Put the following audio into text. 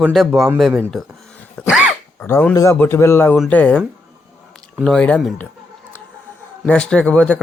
ఉంటే బాంబే మింట్, రౌండ్గా బొట్టు బిళ్ళలాగా ఉంటే నోయిడా మింట్. నెక్స్ట్ ఇకపోతే.